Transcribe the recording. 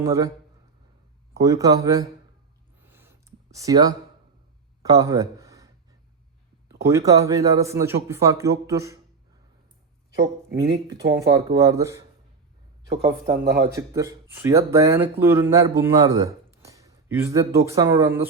Tonları koyu kahve, siyah, kahve. Koyu kahve ile arasında çok bir fark yoktur. Çok minik bir ton farkı vardır. Çok hafiften daha açıktır. Suya dayanıklı ürünler bunlardı. %90 oranında.